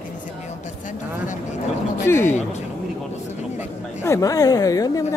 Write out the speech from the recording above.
Mi serviva un passaggio fino a Sì. Non mi ricordo se te l'ho mai Ma andiamo.